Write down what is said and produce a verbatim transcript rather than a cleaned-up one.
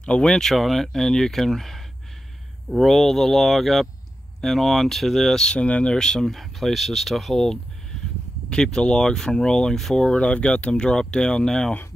a winch on it, and you can roll the log up and onto this, and then there's some places to hold, keep the log from rolling forward. I've got them dropped down now.